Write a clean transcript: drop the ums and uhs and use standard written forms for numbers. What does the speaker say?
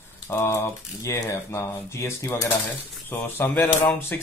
ये है अपना GST वगैरह है। So somewhere around 6।